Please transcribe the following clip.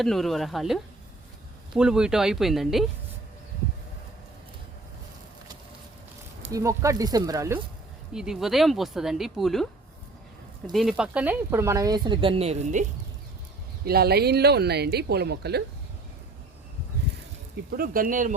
100 వరహాలు పూలు పూయటం అయిపోయిందండి. ఈ మొక్క డిసెంబరాలు, ఇది ఉదయం పూస్తుందండి పూలు. దీని పక్కనే ఇప్పుడు మనం వేసిన గన్నేరు ఉంది. ఇలా లైన్లో ఉన్నాయండి పూల మొక్కలు. ఇప్పుడు గన్నేరు.